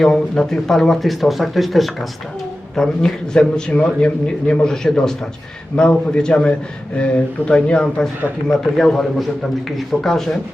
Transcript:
Na tych palmach, tych stosach to jest też kasta. Tam nikt z zewnątrz nie może się dostać. Mało powiedziamy, tutaj nie mam Państwu takich materiałów, ale może tam kiedyś pokażę.